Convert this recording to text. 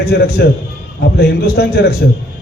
रक्षक, आपल्या हिंदुस्थानचे रक्षक.